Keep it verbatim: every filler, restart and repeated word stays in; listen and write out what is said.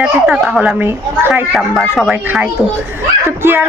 দিতা তাহলে আমি খাইতাম বা সবাই খাইতো। তো কি আর।